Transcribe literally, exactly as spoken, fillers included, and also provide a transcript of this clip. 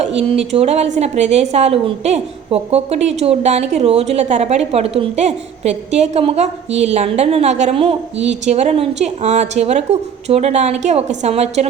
ఇన్ని చూడవలసిన ప్రదేశాలు ఉంటే ఒక్కొక్కటి చూడడానికి రోజుల తరబడి పడుతుంటే, ప్రత్యేకముగా ఈ లండను నగరము ఈ చివర నుంచి ఆ చివరకు చూడడానికే ఒక సంవత్సరం.